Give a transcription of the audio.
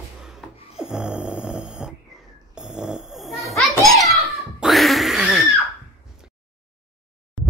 Addio!